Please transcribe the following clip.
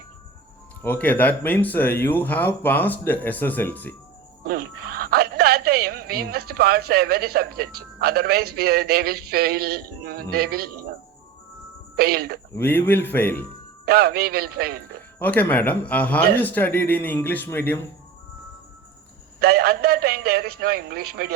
Okay, that means you have passed SSLC. At that time, we must pass every subject. Otherwise, they will fail. They will failed. We will fail. Yeah, we will fail. Okay, madam. Have you studied in English medium? At that time, there is no English medium.